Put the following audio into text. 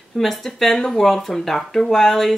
who must defend the world from Dr. Wily's